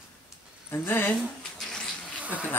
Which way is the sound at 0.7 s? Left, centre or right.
Left.